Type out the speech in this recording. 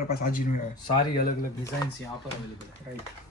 पास हाजिर में है। सारी अलग अलग डिजाइन यहाँ पर अवेलेबल है। राइट।